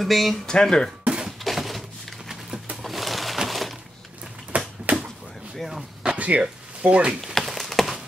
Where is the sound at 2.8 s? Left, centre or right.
Centre.